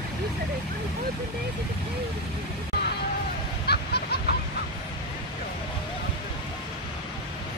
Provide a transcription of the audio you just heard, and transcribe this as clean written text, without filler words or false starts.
You said it. I'm hoping.